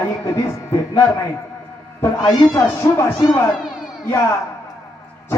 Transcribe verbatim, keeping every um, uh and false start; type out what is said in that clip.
आई कधीच भेटणार नाही, पण आईचा शुभ आशीर्वाद या.